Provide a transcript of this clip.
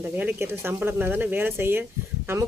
அந்த வேலைக்கேற்ற சம்பளம் இருந்தால் தானே வேலை செய்ய நமக்கு.